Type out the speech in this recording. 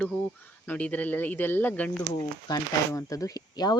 ಹೂವು ನೋಡಿ, ಇದರಲ್ಲೆಲ್ಲ ಇದೆಲ್ಲ ಗಂಡು ಹೂವು ಕಾಣ್ತಾ ಇರುವಂಥದ್ದು. ಯಾವ.